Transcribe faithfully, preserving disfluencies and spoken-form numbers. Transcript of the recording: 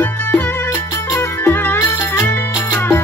(no speech)